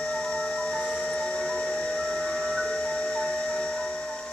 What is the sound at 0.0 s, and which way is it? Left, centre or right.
Music, centre.